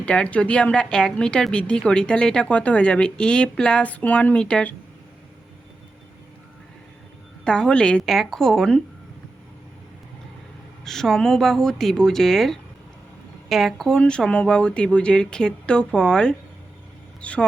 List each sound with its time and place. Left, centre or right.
0.0 s a woman's voice: centre
7.4 s a woman's voice: centre
8.0 s speech: centre
10.8 s a woman's voice: centre